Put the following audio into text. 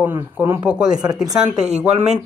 con un poco de fertilizante. Igualmente.